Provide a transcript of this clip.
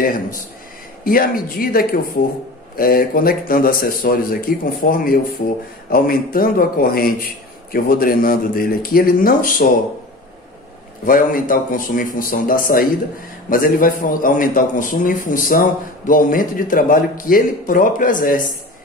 E à medida que eu for conectando acessórios aqui, conforme eu for aumentando a corrente que eu vou drenando dele aqui, ele não só vai aumentar o consumo em função da saída, mas ele vai aumentar o consumo em função do aumento de trabalho que ele próprio exerce.